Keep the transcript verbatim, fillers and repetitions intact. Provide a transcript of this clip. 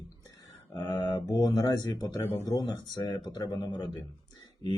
Е, Бо наразі потреба в дронах — це потреба номер один. І